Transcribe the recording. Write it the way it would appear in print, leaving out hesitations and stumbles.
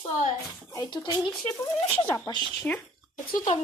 Co jest? Ej, tutaj nic nie powinno się zapaść, nie? A co tam?